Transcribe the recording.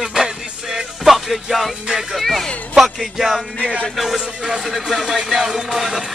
Fuck a young nigga. Fuck a young nigga. I know it's some girls in the crowd right now who wanna.